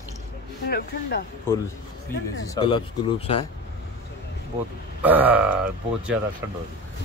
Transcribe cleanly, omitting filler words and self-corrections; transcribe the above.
ठंडा। Full gloves gloves हैं। बहुत बहुत ज़्यादा ठंड हो रही।